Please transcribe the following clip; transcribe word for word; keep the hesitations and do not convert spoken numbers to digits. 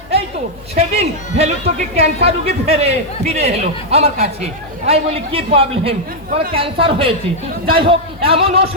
এই তো সেদিন ভেলুর থেকে ক্যান্সার রুগী ফেরে ফিরে এলো আমার কাছে। আমি বলি, কি প্রবলেম? বলে ক্যান্সার হয়েছে। যাই হোক, এমন ওষুধ।